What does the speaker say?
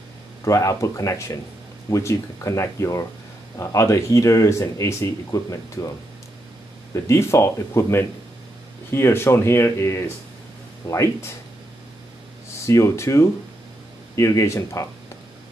Dry output connection, which you can connect your other heaters and AC equipment to them. The default equipment here shown here is light, CO2, irrigation pump.